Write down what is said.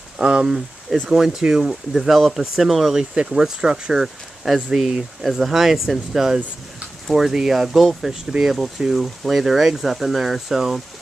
is going to develop a similarly thick root structure as the hyacinth does for the goldfish to be able to lay their eggs up in there. So